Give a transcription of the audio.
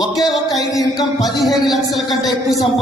ఒకే ఒక్క ID income 15 లక్షల కంటే ఎక్కువ.